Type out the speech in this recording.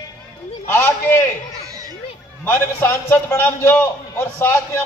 आके मन सांसद बनावजो और साथ ही।